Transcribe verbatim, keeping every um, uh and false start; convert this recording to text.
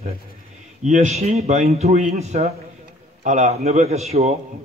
I així va introduint-se a la navegació.